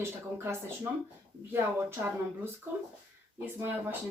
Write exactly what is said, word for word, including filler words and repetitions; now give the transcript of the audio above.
Taką klasyczną, biało-czarną bluzką jest moja właśnie.